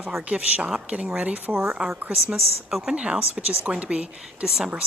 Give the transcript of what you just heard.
Of our gift shop, getting ready for our Christmas open house, which is going to be December.